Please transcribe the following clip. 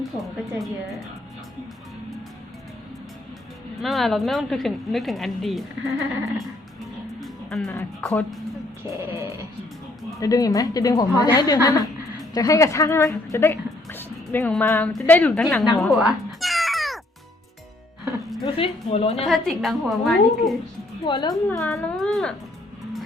ผมก็จะเยอะ ไม่เป็นไรเราไม่ต้องนึกถึงอดีต อนาคต โอเค จะดึงอีกไหมจะดึงผมไหมจะให้ดึงให้ไหมจะให้กระชากให้ไหมจะได้ดึงออกมามันจะได้หลุดทั้งหนังหัว ดูสิหัวโล้นเนี่ย ถ้าจิกหนังหัวมานี่คือ หัวเริ่มล้านแล้วอะ